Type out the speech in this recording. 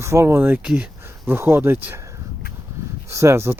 Платформа, на якій виходить все за.